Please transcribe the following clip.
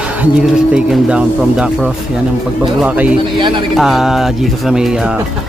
Jesus is taken down from the cross. Yan ang pagbababa kay Jesus sa may